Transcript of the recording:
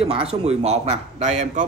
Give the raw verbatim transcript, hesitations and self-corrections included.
Mã số mười một nè, đây em có.